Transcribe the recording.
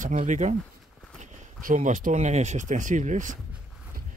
Nórdica. Son bastones extensibles.